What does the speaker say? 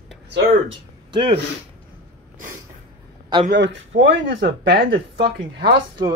Serge! Dude, I'm exploring this abandoned fucking house.